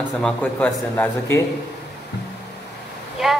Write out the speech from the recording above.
Ask them a quick question, that's okay? Yeah.